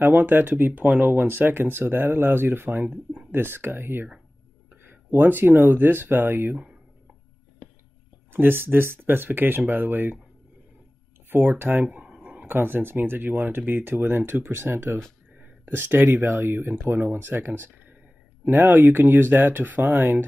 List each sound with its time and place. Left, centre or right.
0.0 s speech: right
8.3 s speech: right
11.2 s speech: right
11.8 s a sound: centre
12.4 s speech: right